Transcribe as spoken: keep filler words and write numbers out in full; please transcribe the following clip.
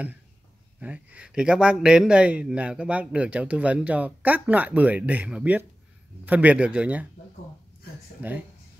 Đấy. Thì các bác đến đây là các bác được cháu tư vấn cho các loại bưởi để mà biết phân biệt được rồi nhé. Đấy.